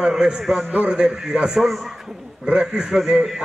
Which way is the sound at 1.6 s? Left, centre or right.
Centre.